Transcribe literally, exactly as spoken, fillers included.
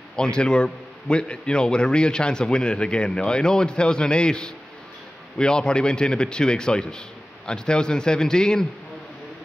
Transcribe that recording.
Until we're, you know, with a real chance of winning it again. Now, I know in two thousand eight we all probably went in a bit too excited. And two thousand seventeen,